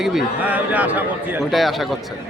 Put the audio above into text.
হ্যাঁ, ওইটা আশা করছি। ওইটাই আশা করছেন।